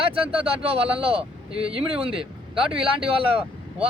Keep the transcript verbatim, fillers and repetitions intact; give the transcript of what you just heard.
Batch అంతా దాంట్లో వాళ్ళలో ఇ- ఇమిడి ఉంది. కాబట్టి ఇలాంటి వాళ్ళ.